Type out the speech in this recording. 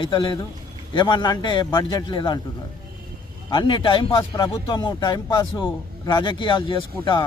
అయితలేదు. ఏమన్నా అంటే బడ్జెట్ లేదంటున్నారు. అన్ని టైంపాస్, ప్రభుత్వము టైంపాసు రాజకీయాలు చేసుకుంటా.